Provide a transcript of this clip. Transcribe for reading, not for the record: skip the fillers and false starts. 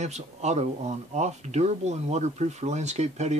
Lamps auto on off, durable and waterproof for landscape, patio,